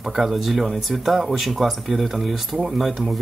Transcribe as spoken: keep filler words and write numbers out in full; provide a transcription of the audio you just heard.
Показывает зеленые цвета, очень классно передает она листву, но этому.